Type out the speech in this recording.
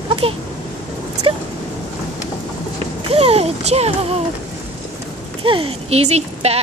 Okay, let's go. Good job. Good. Easy. Back.